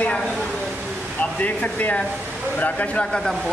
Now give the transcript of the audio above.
आप देख सकते हैं बराका शराका।